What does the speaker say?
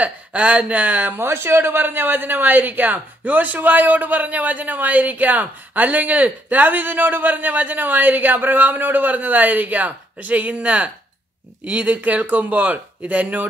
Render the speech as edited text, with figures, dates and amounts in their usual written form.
മോശയോട് പറഞ്ഞ വചനമായിരിക്കാം, യോശുവയോട് പറഞ്ഞ വചനമായിരിക്കാം, അല്ലെങ്കിൽ ദാവീദിനോട് പറഞ്ഞ വചനമായിരിക്കാം, അബ്രഹാമിനോട് പറഞ്ഞതായിരിക്കാം. പക്ഷെ ഇന്ന് ഇത് കേൾക്കുമ്പോൾ ഇതെന്നോട്